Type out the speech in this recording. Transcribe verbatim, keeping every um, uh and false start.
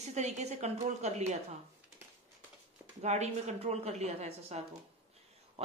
इसी तरीके से कंट्रोल कर लिया था, गाड़ी में कंट्रोल कर लिया था S S R को।